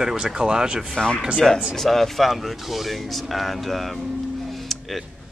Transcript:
That it was a collage of found cassettes? Yes, it's found recordings, and it.